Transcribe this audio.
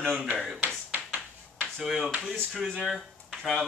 Known variables. So we have a police cruiser traveling.